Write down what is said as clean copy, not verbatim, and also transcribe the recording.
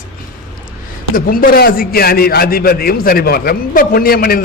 இந்த கும்பராசிக்கு அதிபதியும் சனி பகவான். ரொம்ப புண்ணியம் பண்ணி.